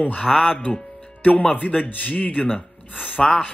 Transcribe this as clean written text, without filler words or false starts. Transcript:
Honrado, ter uma vida digna, farta.